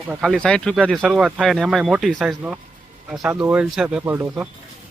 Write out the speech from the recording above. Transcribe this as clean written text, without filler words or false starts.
ખાલી 60 રૂપિયાથી શરૂઆત થાય ને એમાંય મોટી સાઇઝનો આ સાદો ઓઇલ છે પેપર ડોસો.